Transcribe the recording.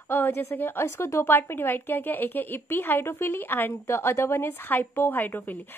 जैसे कि और इसको दो पार्ट में डिवाइड किया गया, एक है epihydrophily and the other one is hypohydrophily.